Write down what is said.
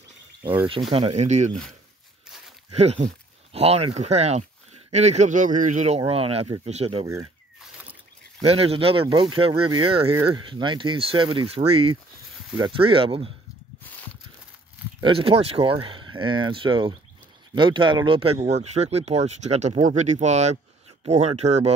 Or some kind of Indian haunted ground. And it comes over here, usually don't run after it's been sitting over here. Then there's another Boattail Riviera here, 1973. We got three of them. It's a parts car, and so no title, no paperwork, strictly parts. It's got the 455, 400 turbo.